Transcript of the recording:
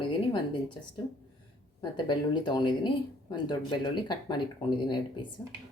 1 ಇಂಚಷ್ಟು. ಮತ್ತು ಬೆಳ್ಳುಳ್ಳಿ ತೊಗೊಂಡಿದ್ದೀನಿ, ಒಂದು ದೊಡ್ಡ ಬೆಳ್ಳುಳ್ಳಿ ಕಟ್ ಮಾಡಿ ಇಟ್ಕೊಂಡಿದ್ದೀನಿ 2 ಪೀಸು.